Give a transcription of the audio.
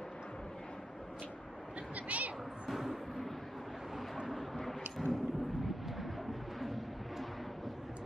Look at the bins.